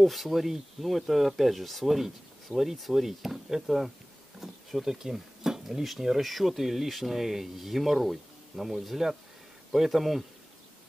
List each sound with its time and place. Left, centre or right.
0.0 s speech: centre